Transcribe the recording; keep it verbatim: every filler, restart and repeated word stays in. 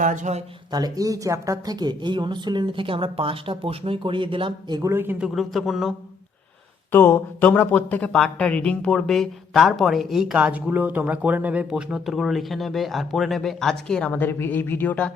কাজ হয়। তাহলে এই চ্যাপ্টার থেকে, এই অনুশীলনী থেকে আমরা পাঁচটা প্রশ্নই করিয়ে দিলাম, এগুলোই কিন্তু গুরুত্বপূর্ণ। তো তোমরা প্রত্যেকে পার্টটা রিডিং পড়বে, তারপরে এই কাজগুলো তোমরা করে নেবে, প্রশ্নোত্তরগুলো লিখে নেবে আর পড়ে নেবে। আজকের আমাদের এই ভিডিওটা।